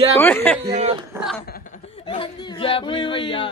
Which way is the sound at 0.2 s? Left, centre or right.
Centre.